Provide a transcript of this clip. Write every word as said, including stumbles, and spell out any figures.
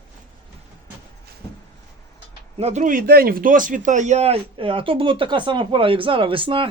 На другий день в досвіта я. е, А то була така сама пора, як зараз, весна.